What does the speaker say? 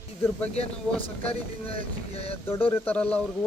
ಇದ್ರ ಬಗ್ಗೆ ನಾವು ಸರ್ಕಾರಿ ದೊಡ್ಡವ್ರು ಇರ್ತಾರಲ್ಲ, ಅವ್ರಿಗೆ.